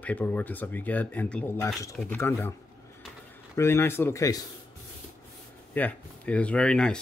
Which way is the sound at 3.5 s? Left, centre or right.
Centre.